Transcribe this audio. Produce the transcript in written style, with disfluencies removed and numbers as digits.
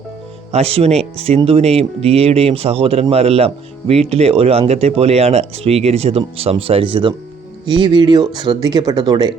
അശ്വിനെ സിന്ധുവിനെയും ദിയയുടെയും സഹോദരന്മാരെല്ലാം വീട്ടിലെ ഒരു അംഗത്തെ പോലെയാണ് സ്വീകരിച്ചതും സംസാരിച്ചതും. ഈ വീഡിയോ ശ്രദ്ധിക്കപ്പെട്ടതോടെ